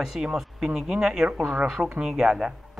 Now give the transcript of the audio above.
Pasiimu piniginę ir užrašų knygelę.